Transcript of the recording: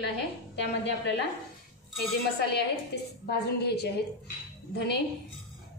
आहे त्यामध्ये आपल्याला हे जे मसाले आहेत ते भाजून घ्यायचे आहेत. धने.